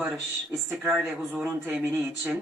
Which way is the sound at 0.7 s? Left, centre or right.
Centre.